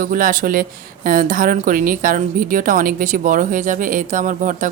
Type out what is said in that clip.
আসলে ধারণ করিনি, কারণ ভিডিওটা অনেক বেশি বড় হয়ে যাবে। এই তো আমার ভর্তা।